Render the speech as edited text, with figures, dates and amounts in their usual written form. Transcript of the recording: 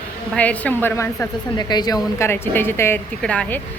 बाहेर 100 माणसाचं संध्याकाळी जेवण करायची, त्याची तयारी तिकडं आहे.